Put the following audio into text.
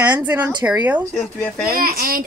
Fans in Ontario? Do we have fans? Yeah, and